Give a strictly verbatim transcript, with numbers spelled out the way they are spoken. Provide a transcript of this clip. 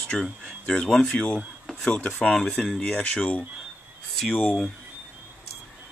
Through. There is one fuel filter found within the actual fuel.